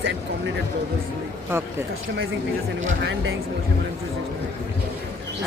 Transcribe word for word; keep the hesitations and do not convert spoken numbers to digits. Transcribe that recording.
కాంబినేటెడ్ blouse వస్తుంది. Okay. Customizing pieces అని కూడా, hand dyeings mostly మనం చూస్ చేసినాం.